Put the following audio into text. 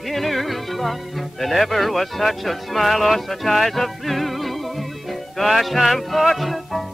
Beginner's luck. There never was such a smile or such eyes of blue. Gosh, I'm fortunate.